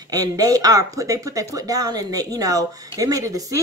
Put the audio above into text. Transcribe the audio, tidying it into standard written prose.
And they put their foot down and they, you know, they made a decision.